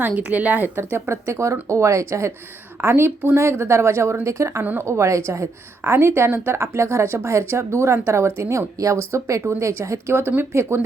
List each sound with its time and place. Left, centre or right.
0.2 s speech: right
2.8 s speech: right
5.8 s speech: right